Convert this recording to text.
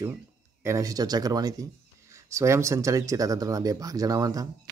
એના વિશે ચર્ચા કરવાની હતી. સ્વયં સંચાલિત ચેતાતંત્રના બે ભાગ જણાવવાના હતા.